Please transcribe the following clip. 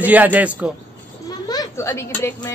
जी आ जाए इसको। तो अभी के ब्रेक में।